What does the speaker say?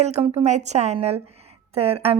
Welcome to my channel. तर आम्ही.